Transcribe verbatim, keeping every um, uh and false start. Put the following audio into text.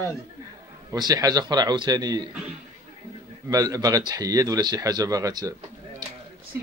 وشي حاجة أخرى عاوتاني ما باغا تحيد ولا شي حاجة باغا.